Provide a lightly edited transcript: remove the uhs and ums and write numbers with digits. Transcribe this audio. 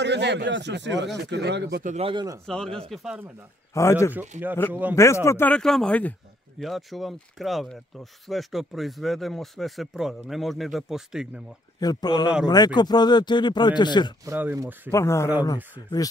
Ja ću sira, Bata Dragana. Sa organske farme, da. Ajde, Ja čuvam besplatna reklama, ajde. Ja čuvam krave, to sve što proizvedemo, sve se proda, ne može ni da postignemo. Jel mleko prodajete ili pravite sir? Ne, pravimo sir. Pa naravno. Vi